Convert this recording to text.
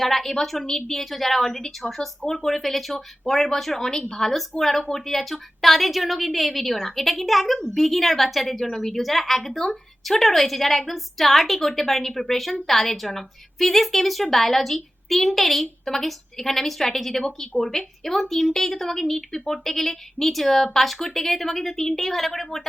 যারা এবছর নিট দিয়েছো, যারা অলরেডি 600 স্কোর করে ফেলেছো, পরের বছর অনেক ভালো স্কোর আরো করতে যাচ্ছ, তাদের জন্য কিন্তু এই ভিডিও না। এটা কিন্তু একদম বিগিনার বাচ্চাদের জন্য ভিডিও, যারা একদম ছোট রয়েছে, যারা একদম স্টার্টই করতে পারেনি প্রিপারেশন, তাদের জন্য। Physics, chemistry, biology তিনটেরই তোমাকে এখানে আমি স্ট্র্যাটেজি দেবো কি করবে, এবং তিনটেই তো তোমাকে নিট পড়তে গেলে, নিট পাশ করতে গেলে তোমাকে তো তিনটেই ভালো করে পড়তে।